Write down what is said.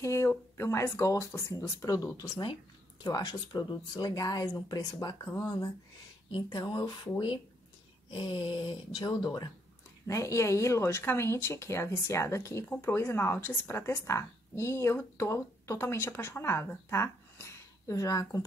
Eu mais gosto, assim, dos produtos, né? Que eu acho os produtos legais, num preço bacana. Então, eu fui de Eudora, né? E aí, logicamente, que a viciada aqui comprou esmaltes pra testar. E eu tô totalmente apaixonada, tá? Eu já comprei.